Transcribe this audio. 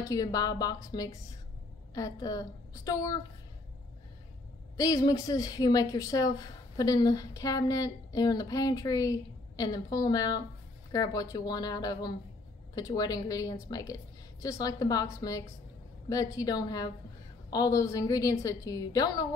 You would buy a box mix at the store. These mixes you make yourself, put in the cabinet or in the pantry, and then pull them out, grab what you want out of them, put your wet ingredients, make it just like the box mix, but you don't have all those ingredients that you don't know.